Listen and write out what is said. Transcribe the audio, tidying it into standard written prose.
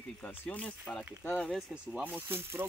Notificaciones para que cada vez que subamos un próximo.